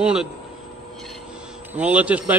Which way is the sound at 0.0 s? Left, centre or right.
Centre.